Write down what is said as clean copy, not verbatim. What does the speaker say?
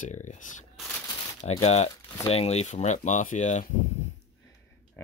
Serious. I got Zhang Li from Rep Mafia.